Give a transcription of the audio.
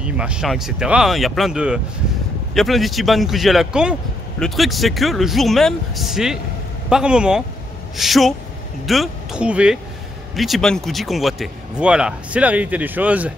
Machin, etc. Il y a plein d'Ichiban Kuji à la con. Le truc, c'est que le jour même, c'est par moment chaud de trouver l'Ichiban Kuji convoité. Voilà, c'est la réalité des choses.